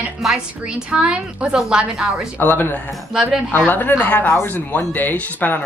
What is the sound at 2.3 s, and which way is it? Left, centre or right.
Speech, left.